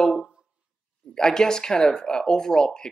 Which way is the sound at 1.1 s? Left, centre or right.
Centre.